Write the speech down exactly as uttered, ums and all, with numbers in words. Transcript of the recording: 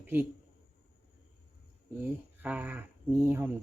พริก มีข่ามีหอม